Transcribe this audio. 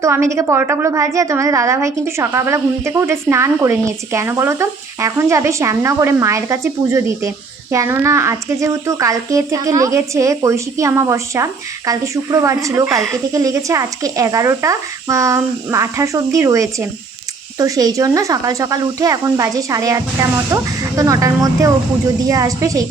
তো আমি এদিকে পরোটাগুলো ভাজি, আর তোমাদের দাদাভাই কিন্তু সকালবেলা ঘুম থেকে উঠে স্নান করে নিয়েছে। কেন বলো তো? এখন যাবে শ্যামনগরে মায়ের কাছে পুজো দিতে। কেননা আজকে যেহেতু কালকে থেকে লেগেছে কৌশিকী অমাবস্যা, কালকে শুক্রবার ছিল, কালকে থেকে লেগেছে, আজকে 11টা 28 অবধি রয়েছে। তো সেই জন্য সকাল সকাল উঠে এখন বাজে 8:30 মতো, তো 9টার মধ্যে ও পুজো দিয়ে আসবে। সেই।